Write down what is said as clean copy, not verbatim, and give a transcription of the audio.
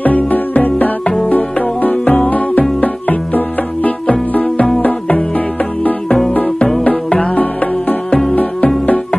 くれたことの一つ一つの出来事が。